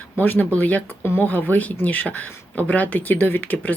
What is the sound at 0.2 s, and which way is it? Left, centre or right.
Speech, left.